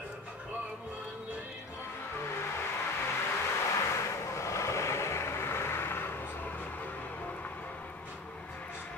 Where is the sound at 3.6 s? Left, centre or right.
Left.